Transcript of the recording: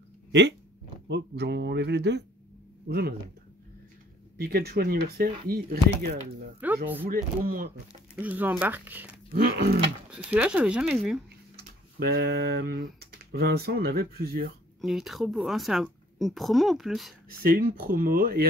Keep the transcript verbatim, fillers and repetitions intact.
Et oh, j'en enlève les deux. Zamazenta. Pikachu anniversaire, il régale. J'en voulais au moins un. Je vous embarque. Celui-là, j'avais jamais vu. Ben, Vincent en avait plusieurs. Il est trop beau. Hein, c'est un- une promo en plus. C'est une promo et